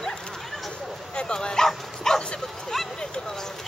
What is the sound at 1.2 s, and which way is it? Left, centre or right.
Dog, left.